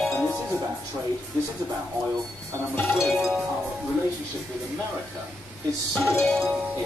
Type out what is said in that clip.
And this is about trade, this is about oil, and I'm afraid that our relationship with America is seriously